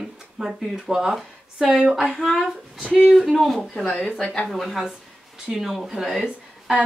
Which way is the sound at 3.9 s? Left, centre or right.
Left.